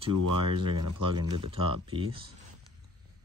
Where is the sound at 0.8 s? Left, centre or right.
Right.